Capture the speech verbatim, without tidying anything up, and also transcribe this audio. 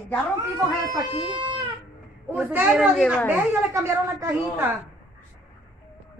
Ya rompimos esto aquí. Usted no diga, ve, ya le cambiaron la cajita.